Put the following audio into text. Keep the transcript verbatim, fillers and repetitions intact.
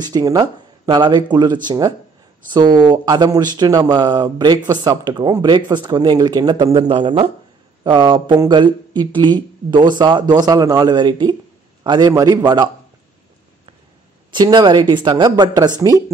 குடிச்சிட்டிங்கன்னா நல்லாவே குளிர்ச்சுங்க. ஸோ அதை முடிச்சுட்டு நம்ம பிரேக்ஃபாஸ்ட் சாப்பிட்டுக்கிறோம். பிரேக்ஃபாஸ்ட்க்கு வந்து எங்களுக்கு என்ன தந்திருந்தாங்கன்னா பொங்கல், இட்லி, தோசா, தோசாவில் நாலு வெரைட்டி, அதே மாதிரி வடா. சின்ன வெரைட்டிஸ் தாங்க, but trust me.